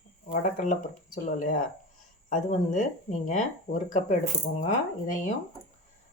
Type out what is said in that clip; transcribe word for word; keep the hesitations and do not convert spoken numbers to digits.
வடக்கடலைப்பருப்புன்னு சொல்லுவோம் இல்லையா, அது வந்து நீங்கள் ஒரு கப் எடுத்துக்கோங்க. இதையும்.